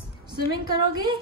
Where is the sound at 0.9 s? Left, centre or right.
Centre.